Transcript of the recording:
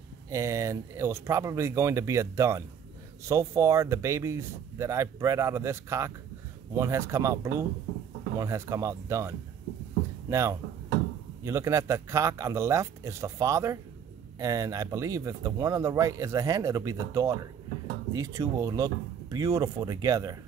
And it was probably going to be a dun. So far, the babies that I've bred out of this cock, one has come out blue, one has come out dun. Now, you're looking at the cock on the left is the father, and I believe if the one on the right is a hen, it'll be the daughter. These two will look beautiful together.